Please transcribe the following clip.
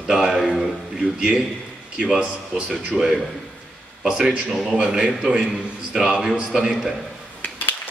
Dajejo ljudje, ki vas osrečujejo. Pa srečno v novem letu in zdravi ostanite.